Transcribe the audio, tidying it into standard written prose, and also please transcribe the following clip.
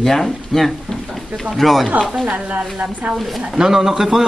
Dán nha. Rồi. Hợp là làm sao nữa hả? Nó cái phối.